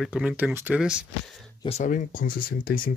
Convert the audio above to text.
Comenten ustedes, ya saben, con 65.